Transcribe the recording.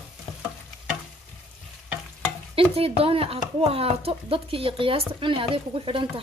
Intay doona ha ku ahaato dadkii iyo qiyaasta cunay aday kugu xidhan tahay.